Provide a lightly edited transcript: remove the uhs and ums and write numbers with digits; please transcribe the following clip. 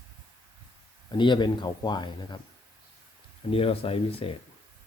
อันนี้จะเป็นเขาควายนะครับ อันนี้เราไซส์พิเศษ